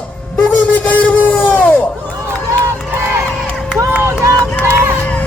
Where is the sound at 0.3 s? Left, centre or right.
Left.